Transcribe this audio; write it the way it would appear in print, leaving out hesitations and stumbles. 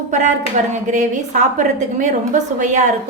சூப்பராக இருக்குது பாருங்கள் கிரேவி. சாப்பிட்றதுக்குமே ரொம்ப சுவையாக இருக்கும்.